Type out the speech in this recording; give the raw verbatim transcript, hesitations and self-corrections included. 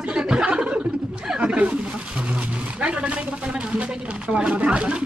Guys, order na kayo bukas pa naman ah. Kawawa naman.